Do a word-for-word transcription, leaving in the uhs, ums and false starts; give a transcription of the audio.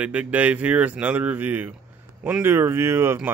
Big Dave here with another review. I want to do a review of my